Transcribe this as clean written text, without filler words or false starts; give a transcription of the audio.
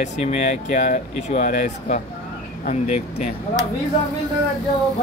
ऐसी में है, क्या इशू आ रहा है इसका, हम देखते हैं।